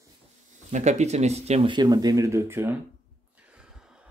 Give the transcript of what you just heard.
Накопительная система фирмы Demir Döküm.